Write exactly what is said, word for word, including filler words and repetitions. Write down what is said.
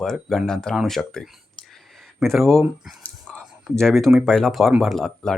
गंडांतर आणू शकते. मित्र हो, ज्यावेळी तुम्ही पहिला फॉर्म भरलात. लाड.